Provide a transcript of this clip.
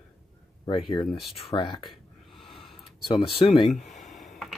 right here in this track. So I'm assuming